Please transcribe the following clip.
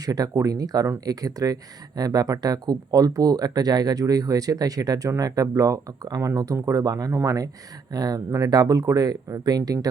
সেটা করিনি, কারণ এক্ষেত্রে ব্যাপারটা খুব অল্প একটা জায়গা জুড়েই হয়েছে। তাই সেটার জন্য একটা ব্লক আমার নতুন করে বানানো মানে মানে ডাবল করে পেন্টিংটা।